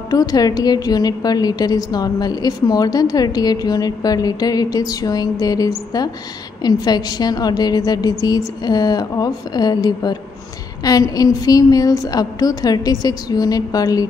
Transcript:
To 38 unit per liter is normal. If more than 38 unit per liter, it is showing there is the infection or there is a disease of liver. And in females, up to 36 unit per liter.